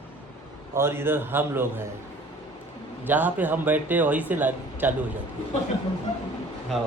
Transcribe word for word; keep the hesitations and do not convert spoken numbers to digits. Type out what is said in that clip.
और इधर हम लोग हैं, जहाँ पे हम बैठे वहीं से लाइन चालू हो जाती है. हाँ.